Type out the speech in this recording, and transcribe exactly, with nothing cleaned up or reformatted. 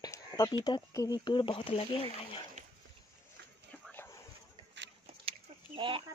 पपीता के भी पेड़ बहुत लगे हैं हमारे यहाँ।